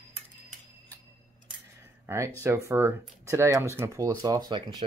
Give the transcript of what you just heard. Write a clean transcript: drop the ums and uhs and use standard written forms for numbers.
All right, so for today, I'm just going to pull this off so I can show